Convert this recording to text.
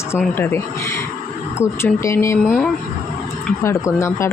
ఉంటుంది. కూర్చుంటేనేమో పడుకుందాం.